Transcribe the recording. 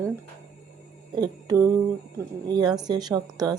একটু ইয়ে আছে, শক্ত।